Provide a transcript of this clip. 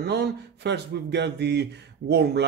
On. First we've got the warm